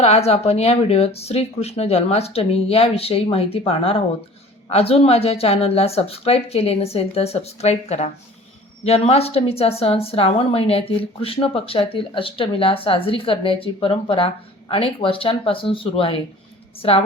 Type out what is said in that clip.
आज आपण या व्हिडिओत श्रीकृष्ण जन्माष्टमी याविषयी माहिती पाहणार आहोत. अजून माझ्या चॅनलला सबस्क्राईब केले नसेल तर सबस्क्राईब करा. जन्माष्टमीचा सण श्रावण महिन्यातील कृष्ण पक्षातील अष्टमीला साजरी करण्याची परंपरा अनेक वर्षांपासून सुरू आहे. श्रावण.